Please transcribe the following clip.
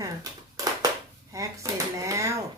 แพ็คเสร็จแล้ว